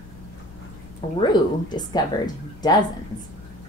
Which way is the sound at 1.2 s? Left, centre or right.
Centre.